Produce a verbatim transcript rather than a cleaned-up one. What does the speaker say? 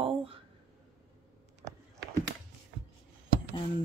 And